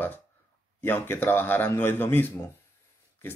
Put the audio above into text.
Y aunque trabajara no es lo mismo que